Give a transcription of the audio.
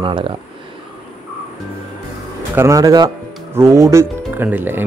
Karnataka road കണ്ടില്ലേ?